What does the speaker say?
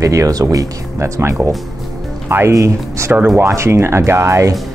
Videos a week. That's my goal. I started watching a guy.